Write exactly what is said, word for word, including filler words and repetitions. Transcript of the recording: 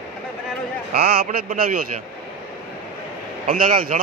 તમે બનાવેલો છે? હા, આપણે જ બનાવ્યો છે. અમને કાંઈક જણાવો.